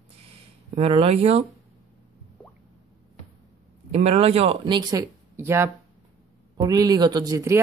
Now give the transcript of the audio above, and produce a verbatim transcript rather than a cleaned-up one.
Ημερολόγιο. Ημερολόγιο νίκησε για πολύ λίγο το τζι τρία.